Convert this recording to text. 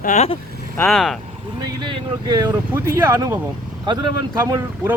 உண்மையிலே எங்களுக்கு ஒரு புதிய அனுபவம். கதிரவன் தமிழ்.